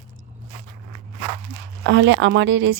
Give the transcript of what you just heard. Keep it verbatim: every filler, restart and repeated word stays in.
তাহলে আমার এই।